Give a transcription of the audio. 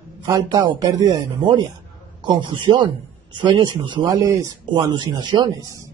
Falta o pérdida de memoria, confusión, sueños inusuales o alucinaciones.